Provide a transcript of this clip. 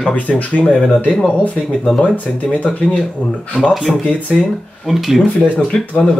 Habe ich dem geschrieben, ey, wenn er den mal auflegt mit einer 9 cm Klinge und schwarzem G10 und Clip. Und vielleicht noch Clip dran, dann